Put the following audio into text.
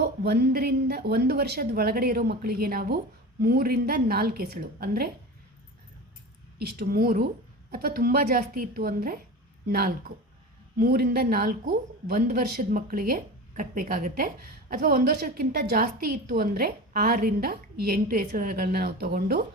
1ರಿಂದ 1 ವರ್ಷದ ಒಳಗಡೆ ಇರೋ ಮಕ್ಕಳಿಗೆ ನಾವು 3ರಿಂದ 4 ಎಸಳು, ಅಂದರೆ ಇಷ್ಟು 3 ಅಥವಾ ತುಂಬ ಜಾಸ್ತಿ ಇತ್ತು ಅಂದರೆ 4, 3ರಿಂದ 4 1 ವರ್ಷದ ಮಕ್ಕಳಿಗೆ ಕಟ್ಟಬೇಕಾಗತ್ತೆ. ಅಥವಾ 1 ವರ್ಷಕ್ಕಿಂತ ಜಾಸ್ತಿ ಇತ್ತು ಅಂದರೆ 6ರಿಂದ 8 ಎಸಳುಗಳನ್ನ ನಾವು ತಗೊಂಡು.